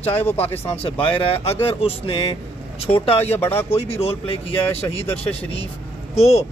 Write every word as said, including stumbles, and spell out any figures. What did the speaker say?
चाहे वो पाकिस्तान से बाहर है, अगर उसने छोटा या बड़ा कोई भी रोल प्ले किया है शहीद अरशद शरीफ को।